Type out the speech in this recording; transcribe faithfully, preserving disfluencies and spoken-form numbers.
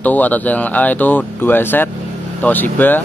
Atau channel A itu dua set Toshiba.